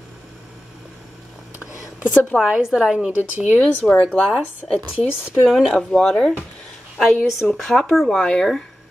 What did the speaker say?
The supplies that I needed to use were a glass, a teaspoon of water. I used some copper wire.